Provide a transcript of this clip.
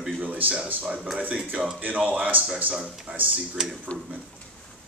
Be really satisfied. But I think in all aspects, I see great improvement.